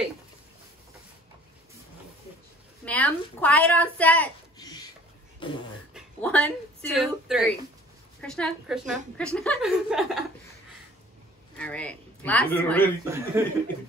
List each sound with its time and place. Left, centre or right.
2.8 s a woman's voice: centre
5.4 s beatboxing: centre
5.9 s a woman's voice: centre
11.5 s speech: centre
13.0 s a man's voice: centre